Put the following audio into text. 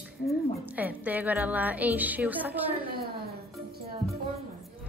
Uma. É, daí agora ela enche o saquinho. Aqui é a forma.